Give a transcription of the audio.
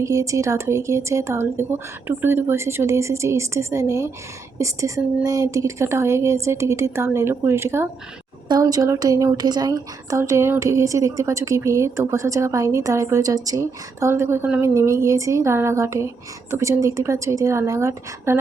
গিয়েছি, রাত হয়ে গিয়েছে। তাহলে দেখো টুকটুকিতে বসে চলে এসেছি স্টেশনে। স্টেশনে টিকিট কাটা হয়ে গিয়েছে, টিকিটের দাম নিল 20 টাকা। তাহলে চলো ট্রেনে উঠে যাই। তাহলে ট্রেনে উঠে গিয়েছি, দেখতে পাচ্ছ কি ভিড়, তো বসার জায়গা পাইনি, দাঁড়ায় পড়ে যাচ্ছি। তাহলে দেখো এখন আমি নেমে গিয়েছি রানাঘাটে। তো পিছনে দেখতে পাচ্ছ এই যে রানাঘাট।